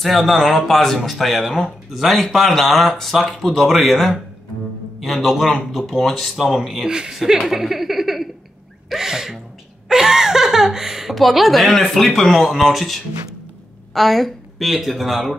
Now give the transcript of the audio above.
Ceo dan ono pazimo šta jedemo. Zadnjih par dana svaki put dobro jedem i onda doguram do ponoći s tobom i sve propadne. Čekaj da novčić. Pogledaj. Ne, ne flipujmo novčić. Ajde. 5 je da naručim.